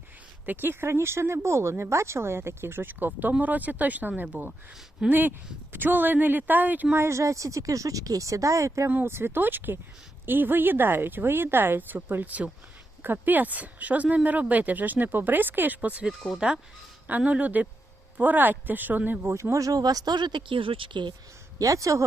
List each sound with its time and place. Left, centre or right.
0.4 s speech: right
6.9 s speech: right
9.0 s speech: right
19.3 s speech: right
21.6 s speech: right